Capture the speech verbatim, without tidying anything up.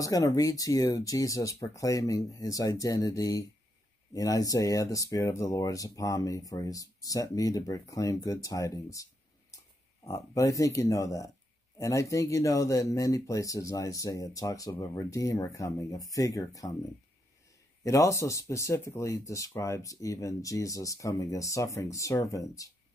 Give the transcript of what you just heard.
Was gonna read to you Jesus proclaiming his identity in Isaiah, the Spirit of the Lord is upon me, for he has sent me to proclaim good tidings. Uh, but I think you know that. And I think you know that in many places in Isaiah it talks of a Redeemer coming, a figure coming. It also specifically describes even Jesus coming as suffering servant.